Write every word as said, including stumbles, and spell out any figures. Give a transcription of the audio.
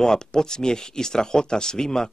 Moab podsmijeh i strahota svima.